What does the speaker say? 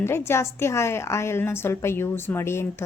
ಅಂದರೆ ಜಾಸ್ತಿ ಆಯಿಲ್ನ ಸ್ವಲ್ಪ ಯೂಸ್ ಮಾಡಿ, ಏನು.